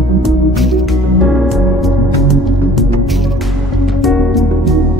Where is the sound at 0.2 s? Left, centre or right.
Centre.